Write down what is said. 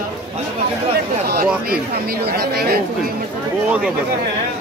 वाकई शामिल हो जाता है। बहुत ज़बरदस्त।